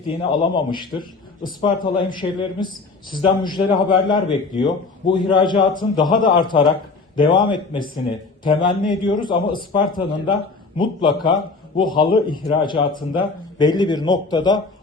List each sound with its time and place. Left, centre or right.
0.3 s a man's voice: centre